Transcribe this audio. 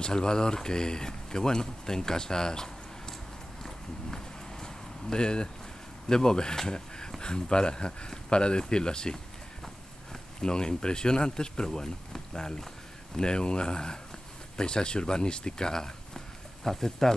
Salvador que bueno, ten casas de bo ver, para decirlo así. Non impresionantes, pero bueno, é unha paisaxe urbanística aceptable.